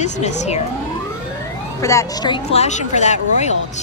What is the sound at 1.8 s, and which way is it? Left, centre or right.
Speech, centre.